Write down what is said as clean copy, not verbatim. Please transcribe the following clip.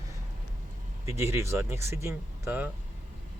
Підігрів задніх сидінь та